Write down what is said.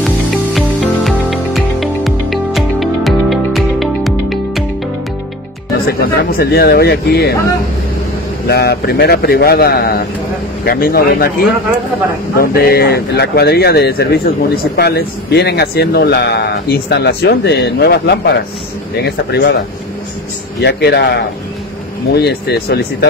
Nos encontramos el día de hoy aquí en la primera privada Camino de Nají, donde la cuadrilla de servicios municipales vienen haciendo la instalación de nuevas lámparas en esta privada, ya que era muy solicitada.